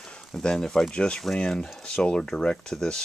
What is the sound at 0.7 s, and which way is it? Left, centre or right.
Speech, left.